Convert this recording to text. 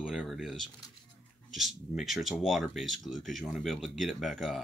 Whatever it is. Just make sure it's a water-based glue because you want to be able to get it back off.